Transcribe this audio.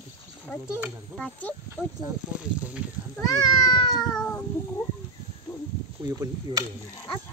Pati, pati, uti. Wow. उयो पनि यो हेर्नु।